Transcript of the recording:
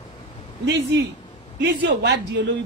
Lizzy ò wádìí olórí.